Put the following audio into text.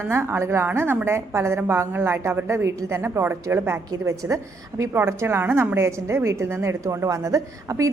ആളുകളാണ് നമ്മുടെ പലതരം ഭാഗങ്ങളിലായിട്ട് അവരുടെ വീട്ടിൽ തന്നെ പ്രോഡക്റ്റുകൾ പാക്ക് ചെയ്ത് വെച്ചത്. അപ്പോൾ ഈ പ്രോഡക്റ്റുകളാണ് നമ്മുടെ ഏജൻറ്റ് വീട്ടിൽ നിന്ന് എടുത്തുകൊണ്ട് വന്നത്. അപ്പോൾ ഈ